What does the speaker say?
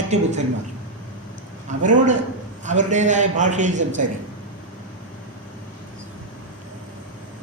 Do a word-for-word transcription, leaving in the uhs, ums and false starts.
മറ്റ് ബുദ്ധന്മാർ അവരോട് അവരുടേതായ ഭാഷയിൽ സംസാരിക്കും.